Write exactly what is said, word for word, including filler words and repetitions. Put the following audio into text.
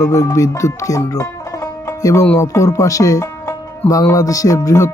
বিদ্যুৎ কেন্দ্র এবং অপর পাশে বাংলাদেশের বৃহৎ।